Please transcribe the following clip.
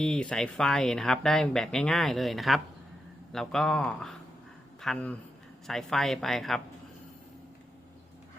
สายไฟนะครับได้แบบง่าย ๆเลยนะครับ เราก็ พันสายไฟไปครับ